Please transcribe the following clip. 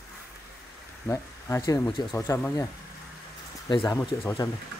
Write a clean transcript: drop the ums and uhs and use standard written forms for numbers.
Đấy, hai chiếc này 1.600.000 bác nhá. Đây giá 1.600.000 đây.